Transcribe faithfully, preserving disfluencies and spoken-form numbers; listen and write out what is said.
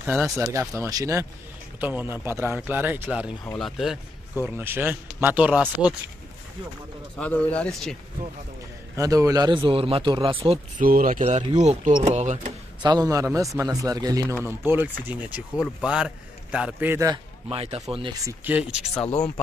Mana sizlarga avtomashina. Bu tomondan подрамник lari, ichlarining holati, ko'rinishi. Motor расход. Yo'q, motor. Ходовой laringizchi? Zo'r ходовой. Ходовой lari zo'r, motor расход zo'r, akalar, yo'q to'g'rirog'i. Salonlarimiz mana sizlarga linoleum полик, сиденье чехол, bar, torpeda, magnitofon Nex ikki, ichki salon.